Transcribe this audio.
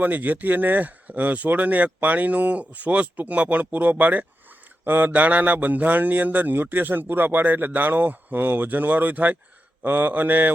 જેથી એને છોડને એક પાણીનું સોર્સ ટૂંકમાં પણ પૂરો પાડે, દાણાના બંધારણની અંદર ન્યુટ્રિશન પૂરા પાડે, એટલે દાણો વજનવાળો થાય અને.